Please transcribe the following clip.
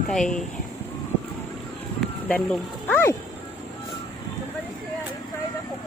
Kay danlog. Ay!